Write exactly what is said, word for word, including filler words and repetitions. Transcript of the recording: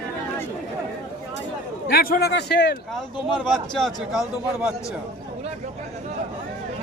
দেড়শো টাকা সেল। কাল তোমার বাচ্চা আছে, কাল তোমার বাচ্চা।